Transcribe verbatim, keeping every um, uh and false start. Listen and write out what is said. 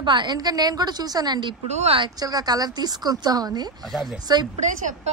ఎందుకంటే నేను కూడా చూసానండి ఇప్పుడు యాక్చువల్గా కలర్ తీసుకుందామని. సో ఇప్పుడే చెప్పాను.